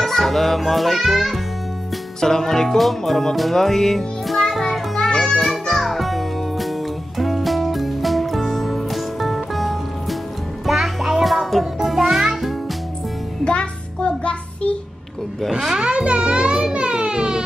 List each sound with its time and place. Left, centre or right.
0.0 s a child's voice: centre
2.1 s speech: centre
2.8 s music: centre
3.5 s speech: centre
4.4 s music: centre
5.8 s music: centre
13.4 s music: left
15.8 s music: right
16.7 s a sound: right